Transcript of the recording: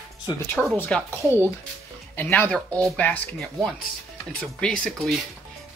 So the turtles got cold, and now they're all basking at once. And so basically,